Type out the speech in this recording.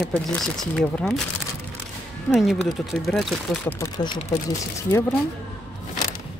По 10 евро. Ну, я не буду тут выбирать, вот просто покажу по 10 евро.